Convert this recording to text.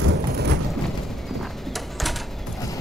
(no speech)